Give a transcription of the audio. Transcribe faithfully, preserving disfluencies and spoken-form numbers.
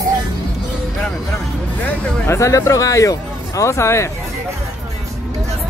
Espérame, espérame. Ahí sale otro gallo. Vamos a ver.